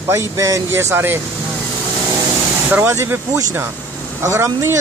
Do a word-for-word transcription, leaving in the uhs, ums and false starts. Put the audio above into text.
भाई बहन ये सारे दरवाजे पे पूछना, अगर हम नहीं है।